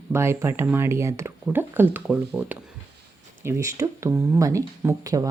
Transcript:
ಬಾಯಿಪಾಠ ಮಾಡಿ ಆದರೂ ಕೂಡ ಕಲ್ತ್ಕೊಳ್ಬೋದು. ಇವಿಷ್ಟು ತುಂಬಾ ಮುಖ್ಯವಾದ.